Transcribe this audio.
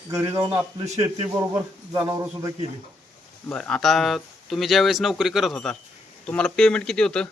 घरी जाऊन आपली शेतीबरोबर जनावरं सुद्धा केली. बरं, आता तुम्ही ज्यावेळेस नोकरी करत होता तुम्हाला पेमेंट किती होतं?